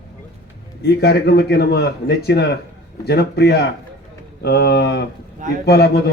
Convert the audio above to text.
ಈ ಕಾರ್ಯಕ್ರಮಕ್ಕೆ ನಮ್ಮ ನೆಚ್ಚಿನ ಜನಪ್ರಿಯ ಇಕ್ಬಾಲ್ ಅಹಮದ್.